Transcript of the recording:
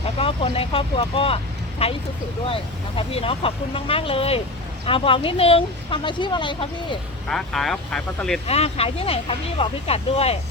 แล้วก็คนในครอบครัวก็ใช้อีซูซุด้วยนะคะพี่เนาะขอบคุณมากๆเลยบอกนิดนึงทำอาชีพอะไรคะพี่ ค้าขายครับขายปลาสลิด ขายที่ไหนคะพี่บอกพิกัดด้วย